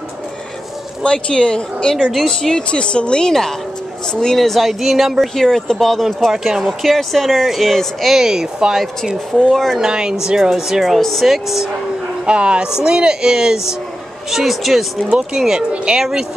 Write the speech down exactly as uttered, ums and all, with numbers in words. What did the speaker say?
I'd like to introduce you to Selena. Selena's I D number here at the Baldwin Park Animal Care Center is A five two four nine zero zero six. Uh, Selena is, she's just looking at everything.